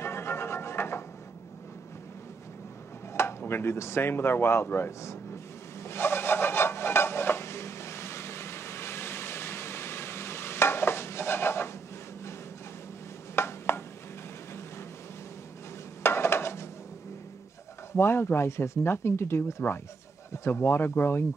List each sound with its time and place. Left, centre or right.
0.0 s music: left
3.1 s speech: left
5.9 s filing: left
13.4 s a sound: left
16.0 s stir: left
17.9 s speech: left